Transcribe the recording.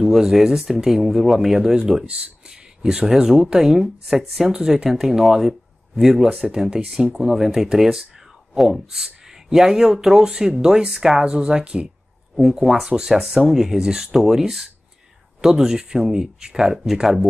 2 vezes 31,622. Isso resulta em 789,7593 ohms. E aí eu trouxe dois casos aqui, um com associação de resistores, todos de filme de carbono.